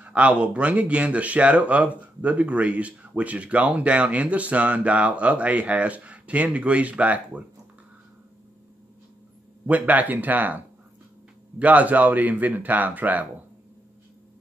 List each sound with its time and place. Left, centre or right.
0.0 s speech: centre
9.7 s speech: right